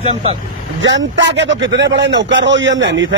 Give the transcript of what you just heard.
जनता के तो कितने बड़े नौकर हो ये हम जानी थे।